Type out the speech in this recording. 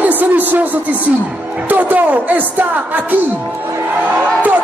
Les solutions sont ici. Todo está aquí.